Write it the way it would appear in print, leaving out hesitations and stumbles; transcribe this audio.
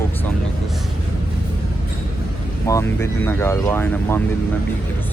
99. Mandalina galiba, aynen mandalina 1 kilosu.